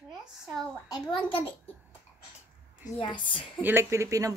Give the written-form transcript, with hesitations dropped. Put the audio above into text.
So everyone gonna eat. Yes. You like Filipino?